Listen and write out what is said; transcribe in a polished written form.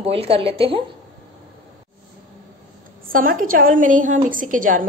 Boil कर लेते हैं। समा के चावल मैंने यहाँ मिक्सी के जार में।